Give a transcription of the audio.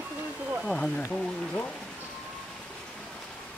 すごいすごい。あ、ね。そう。